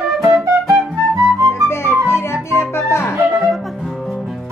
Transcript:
Bebé, mira, mira, papá.